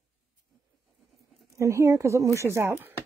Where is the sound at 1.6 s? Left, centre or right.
Right.